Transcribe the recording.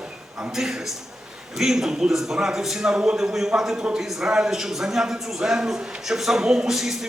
Антихрист. Він тут буде збирати всі народи, воювати проти Ізраїля, щоб зайняти цю землю, щоб самому сісти.